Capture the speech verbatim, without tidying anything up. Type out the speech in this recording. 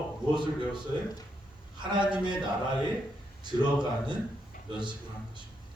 무엇을 배웠어요? 하나님의 나라에 들어가는 연습을 한 것입니다.